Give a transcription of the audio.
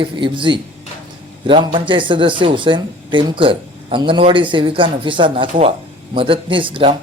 इब्जी, ग्रामपंचायत सदस्य हुसेन टेमकर, अंगणवाडी सेविका नफिसा नाखवा, मदतनीस ग्राम.